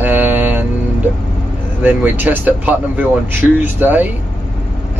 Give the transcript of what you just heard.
And then we test at Putnamville on Tuesday.